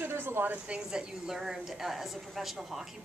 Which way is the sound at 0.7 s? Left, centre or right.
Centre.